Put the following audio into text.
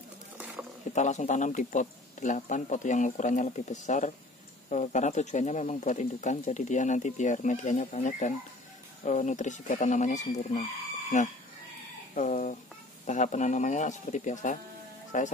Kita langsung tanam di pot 8, pot yang ukurannya lebih besar, karena tujuannya memang buat indukan, jadi dia nanti biar medianya banyak dan nutrisi buat tanamannya sempurna. Nah, tahap penanamannya seperti biasa, saya